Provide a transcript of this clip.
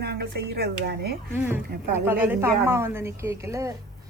நாங்கள் செய்யறது தானே. அப்ப அதுல இப்ப அம்மா வந்து நிக்கல.